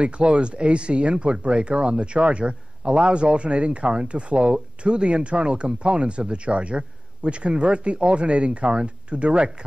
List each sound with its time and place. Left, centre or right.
0.0 s speech: right